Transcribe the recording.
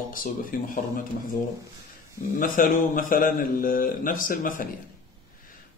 الرقص ويبقى فيه محرمات ومحظورات. مثله مثلا نفس المثل يعني.